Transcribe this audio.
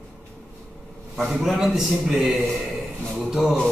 Particularmente siempre me gustó.